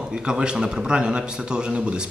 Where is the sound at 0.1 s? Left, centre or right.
Centre.